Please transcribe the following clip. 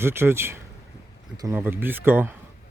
Życzyć. To nawet blisko.